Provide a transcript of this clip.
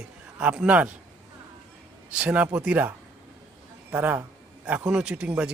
আপনার সেনাপতিরা তারা এখনও চিটিংবাজি।